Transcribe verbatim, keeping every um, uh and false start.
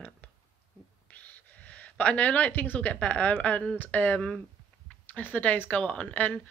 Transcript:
But I know like things will get better, and um, as the days go on, and.